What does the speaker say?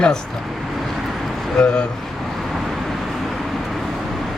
Miasta.